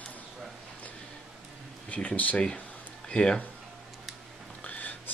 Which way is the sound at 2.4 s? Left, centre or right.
Centre.